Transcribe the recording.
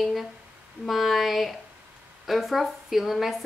My Ofra Fuel